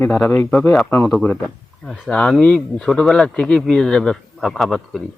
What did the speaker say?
ধারাবাহিকভাবে আপনার মতো করে দেন। আচ্ছা, আমি ছোটোবেলা থেকেই পেঁয়াজের আবাদ করি।